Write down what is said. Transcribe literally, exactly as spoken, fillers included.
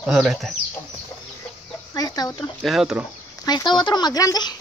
O solo este. Ahí está otro. ¿Es otro? Ahí está otro más grande.